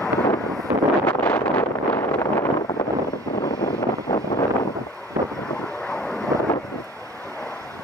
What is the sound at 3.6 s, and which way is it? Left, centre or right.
Vehicle, left.